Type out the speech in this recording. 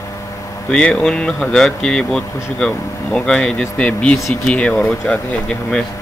तो ये उन हज़रात के लिए बहुत खुशी का मौका है जिसने बीएससी की है और वो चाहते हैं कि हमें।